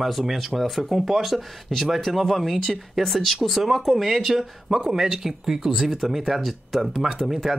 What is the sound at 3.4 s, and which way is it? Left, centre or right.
Speech, centre.